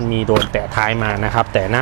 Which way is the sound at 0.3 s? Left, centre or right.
Right.